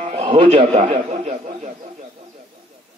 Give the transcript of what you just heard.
हो जाता है।